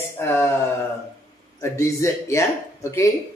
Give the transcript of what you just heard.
A dessert, yeah, okay.